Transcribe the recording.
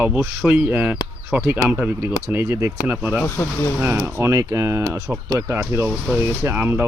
অবশ্যই সঠিক আমটা বিক্রি করছেন। এই যে দেখছেন আপনারা, ওষুধ দিয়ে। হ্যাঁ, অনেক শক্ত একটা আঠির অবস্থা হয়ে গেছে। আমটা।